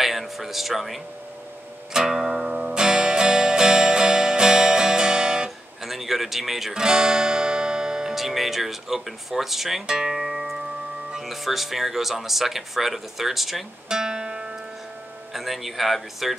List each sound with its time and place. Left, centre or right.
0.0 s speech: centre
2.0 s music: centre
5.9 s speech: centre
6.7 s music: centre
8.1 s speech: centre
9.8 s speech: centre
10.1 s music: centre
11.2 s speech: centre
13.8 s music: centre
15.3 s speech: centre